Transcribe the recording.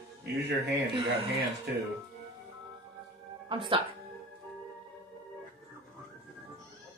Use your hands. You got hands too. I'm stuck.